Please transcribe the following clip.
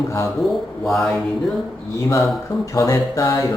가고 y는 이만큼 변했다. 이런.